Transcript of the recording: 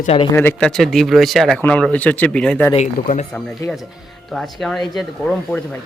আর এখানে দেখতে পাচ্ছ দ্বীপ রয়েছে। আর এখন আমরা রয়েছে হচ্ছে বিনয়দার এই দোকানের সামনে, ঠিক আছে। তো আজকে আমরা এই যে গরম পড়েছে ভাই,